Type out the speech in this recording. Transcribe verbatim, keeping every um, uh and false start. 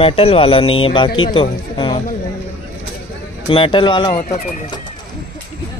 Metal वाला नहीं है, बाकी तो है। हाँ, मेटल वाला होता तो।